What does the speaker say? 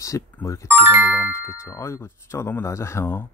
10 뭐 이렇게 두 번 올라가면 좋겠죠. 아이고, 숫자가 너무 낮아요.